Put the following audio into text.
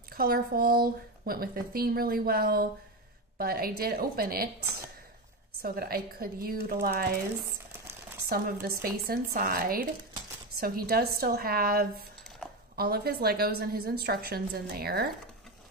Colorful, went with the theme really well, but I did open it so that I could utilize some of the space inside. So he does still have all of his Legos and his instructions in there.